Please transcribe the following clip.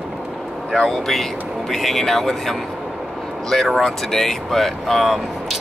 Yeah, we'll be hanging out with him later on today, but.